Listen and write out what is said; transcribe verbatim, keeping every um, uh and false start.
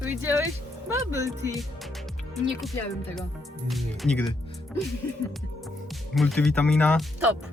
Powiedziałeś bubble tea. Nie kupiłabym tego. Nigdy. Multivitamina. Top.